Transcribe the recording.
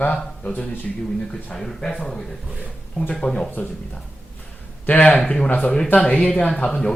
여전히 즐기고 있는 그 자유를 뺏어가게 될 거예요. 통제권이 없어집니다. Then 그리고 나서 일단 A에 대한 답은 여기.